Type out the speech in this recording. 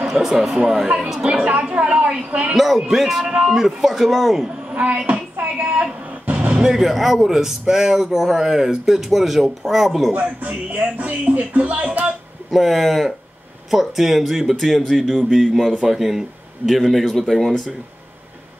That's a fly ass. Have you reached out to her at all? Are you planning? No, bitch. Leave me the fuck alone. All right, thanks, Tyga. Nigga, I would have spazzed on her ass. Bitch, what is your problem? We're TMZ, if you like us. Man, fuck TMZ, but TMZ do be motherfucking giving niggas what they want to see.